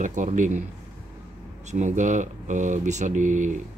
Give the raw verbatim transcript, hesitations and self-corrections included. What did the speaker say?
Recording. Semoga eh, bisa di.